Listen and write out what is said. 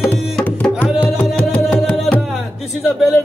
This is a ballad.